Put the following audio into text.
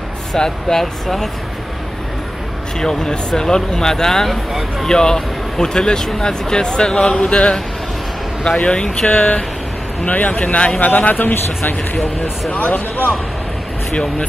100% خیابون استقلال اومدن یا هتلشون نزدیک استقلال بوده و یا اینکه اونایی هم که نیومدن حتی می‌شناسن که خیابون استقلال خیابون.